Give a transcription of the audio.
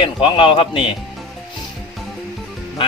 ของเราครับนี่